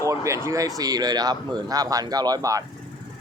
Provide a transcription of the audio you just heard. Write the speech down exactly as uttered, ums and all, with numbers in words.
โอนเปลี่ยนชื่อให้ฟรีเลยนะครับ หมื่นห้าพันเก้าร้อย บาท